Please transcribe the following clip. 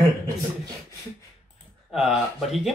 But he came.